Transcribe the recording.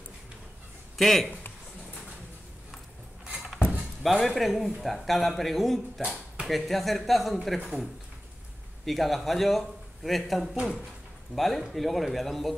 ¿Qué? Va a haber preguntas. Cada pregunta que esté acertada son 3 puntos. Y cada fallo resta un punto, ¿vale? Y luego le voy a dar un botón.